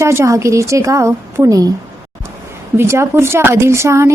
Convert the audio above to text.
जहागिरीचे गाव पुणे. विजापूरच्या आदिलशहाने.